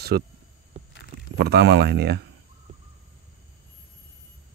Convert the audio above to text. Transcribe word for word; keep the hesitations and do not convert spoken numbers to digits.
Shoot pertama lah ini ya.